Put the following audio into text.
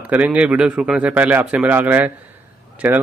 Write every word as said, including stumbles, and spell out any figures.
करेंगे। वीडियो शुरू करने से पहले आपसे मेरा आग्रह है, चैनल।